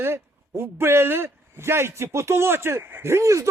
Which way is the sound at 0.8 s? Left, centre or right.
Right.